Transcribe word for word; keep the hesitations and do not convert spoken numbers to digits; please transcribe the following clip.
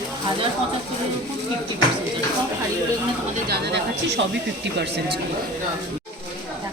হাজার পঁচাত্তরের উপর ফিফটি পার্সেন্ট। সব শাড়িগুলো এখানে তোমাদের যা যা দেখাচ্ছি সবই ফিফটি পার্সেন্ট ছিল।